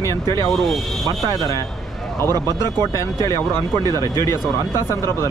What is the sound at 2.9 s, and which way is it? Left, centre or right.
Speech, left.